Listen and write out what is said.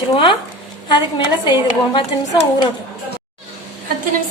வச்சுருவோம். அதுக்கு மேலே செய்துக்குவோம். 10 நிமிஷம் ஊறட்டும். 10 நிமிஷம்.